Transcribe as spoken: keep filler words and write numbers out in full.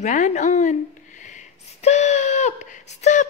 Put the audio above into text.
Ran on. Stop! Stop!